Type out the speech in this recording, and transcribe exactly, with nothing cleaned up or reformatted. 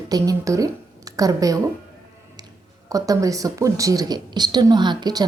ತೆಂಗಿನ ತುರಿ, ಕರಿಬೇವು, ಕೊತ್ತಂಬರಿ ಸೊಪ್ಪು, ಜೀರಿಗೆ ಇಷ್ಟನ್ನು ಹಾಕಿ.